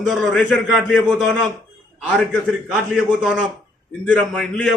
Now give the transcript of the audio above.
తొందరలో రేషన్ కార్డులు ఇవ్వబోతా ఉన్నాం, ఆరోగ్యశ్రీ కార్డులు ఇవ్వబోతా ఉన్నాం, ఇందిరమ్మ ఇండ్లు.